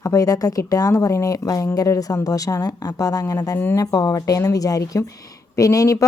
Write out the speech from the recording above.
അപ്പോൾ ഇതൊക്കെ കിട്ടുക എന്ന് പറയുന്നത് ഭയങ്കര ഒരു സന്തോഷമാണ്. അപ്പോൾ അതങ്ങനെ തന്നെ പോവട്ടെ എന്ന് വിചാരിക്കും. പിന്നെ ഇനിയിപ്പോൾ.